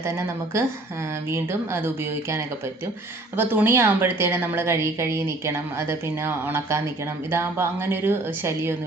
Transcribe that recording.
തന്നെ നമുക്ക് വീണ്ടും അത് ഉപയോഗിക്കാനൊക്കെ പറ്റും. അപ്പോൾ തുണിയാകുമ്പോഴത്തേനും നമ്മൾ കഴുകി കഴുകി നിൽക്കണം, അത് പിന്നെ ഉണക്കാൻ നിൽക്കണം. ഇതാകുമ്പോൾ അങ്ങനെയൊരു ശല്യമൊന്നും.